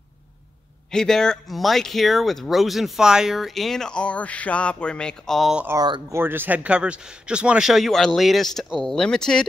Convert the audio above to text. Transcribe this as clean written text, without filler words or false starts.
Hey there, Mike here with Rosenfire in our shop where we make all our gorgeous head covers. Just want to show you our latest limited